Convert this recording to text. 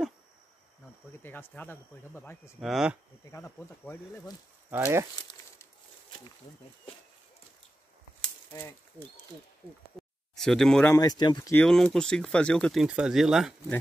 Não, depois que pegar a estrada do portão pra baixo, assim. Ah. Tem que pegar na ponta a corda e ir levando. Ah, é? É. Se eu demorar mais tempo que eu não consigo fazer o que eu tenho que fazer lá, né?